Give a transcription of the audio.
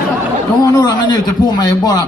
Jag har några minuter på mig att bara.